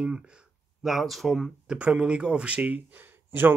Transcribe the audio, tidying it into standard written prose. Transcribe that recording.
That's from the Premier League. Obviously, he's on.